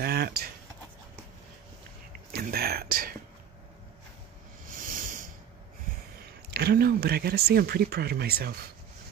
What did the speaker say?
That and that. I don't know, but I gotta say I'm pretty proud of myself.